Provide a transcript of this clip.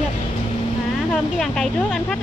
Hôm cái dàn cày trước anh khách.